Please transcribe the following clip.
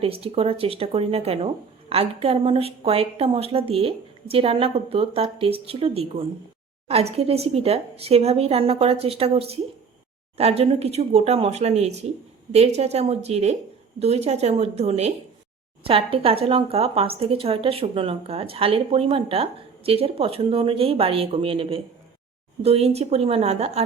Tasty করার চেষ্টা করি না কেন, আগেকার মানুষ কয়েকটা মশলা দিয়ে যে রান্না করতো তার টেস্ট ছিল দ্বিগুণ। আজকের রেসিপিটা সেভাবেই রান্না করার চেষ্টা করছি। তার জন্য কিছু গোটা মশলা নিয়েছি। 1.5 চা চামচ জিরে, 2 চা চামচ ধনে, 4টে কাঁচা লঙ্কা, 5 থেকে 6টা শুকনো লঙ্কা। ঝালের পরিমাণটা যে যার পছন্দ অনুযায়ী বাড়িয়ে কমিয়ে নেবে। 2 ইঞ্চি পরিমাণ আদা আর